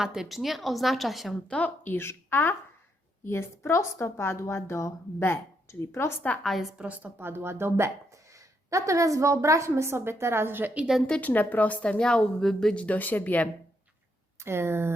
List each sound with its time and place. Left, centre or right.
0.0 s a woman's voice: centre
1.5 s speech: left
1.9 s speech: left
3.2 s a woman's voice: left
5.6 s a woman's voice: left
6.4 s a woman's voice: centre
6.8 s a woman's voice: right
7.2 s speech: right
8.7 s a woman's voice: right
11.2 s a woman's voice: left; by 12.7 s centre
12.7 s speech: left
14.3 s speech: right